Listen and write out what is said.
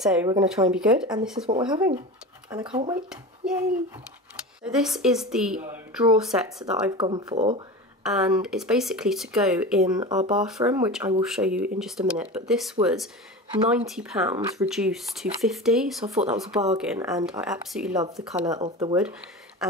So we're going to try and be good, and this is what we're having, and I can't wait. Yay! So this is the drawer set that I've gone for, and it's basically to go in our bathroom, which I will show you in just a minute. But this was £90 reduced to 50, so I thought that was a bargain, and I absolutely love the colour of the wood.